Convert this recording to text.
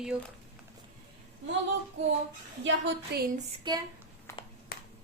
Молоко яготинське.